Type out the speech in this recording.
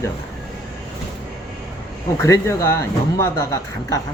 그럼 그랜저가 연마다가 감가.